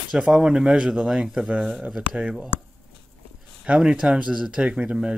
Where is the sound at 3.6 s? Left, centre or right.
Centre.